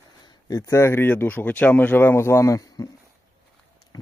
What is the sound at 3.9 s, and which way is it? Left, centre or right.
Speech, left.